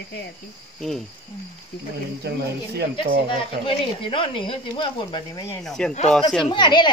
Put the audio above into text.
แท้ๆ ติ บ่เห็นจังได๋ เซียนต่อครับ มื้อนี้สินอนนี่ คือสิเมือพุ้นบัดนี้แม่ใหญ่หนอม เซียนต่อ เซียน สิเมือเด้ล่ะ